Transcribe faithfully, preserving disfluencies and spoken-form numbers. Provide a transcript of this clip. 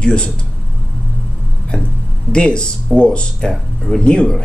Used. And this was a renewal.